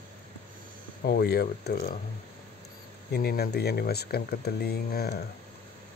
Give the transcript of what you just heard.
Oh iya betul. Ini nanti yang dimasukkan ke telinga.